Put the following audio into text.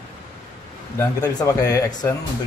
Dan kita bisa pakai action untuk